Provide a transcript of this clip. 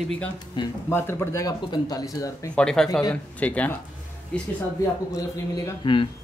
का मात्र पड़ जाएगा आपको 45,000 रुपये। 45,000, ठीक है। हाँ, इसके साथ भी आपको कूलर फ्री मिलेगा।